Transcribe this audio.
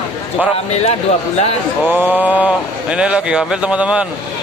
Kehamilan 2 bulan. Oh, ini lagi hamil teman-teman.